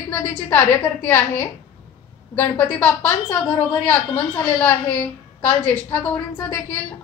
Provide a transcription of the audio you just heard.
नदीची कार्यकर्ती आहे. गणपती बाप्पांचं घरोघरी आगमन झालेलं आहे. काल ज्येष्ठा गौरींचं देखील.